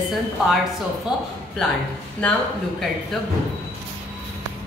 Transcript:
Parts of a plant. Now look at the book.